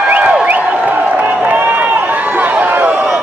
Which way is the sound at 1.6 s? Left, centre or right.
Right.